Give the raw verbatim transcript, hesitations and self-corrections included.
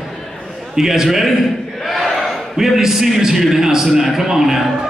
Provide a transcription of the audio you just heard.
You guys ready? We have any singers here in the house tonight? Come on now.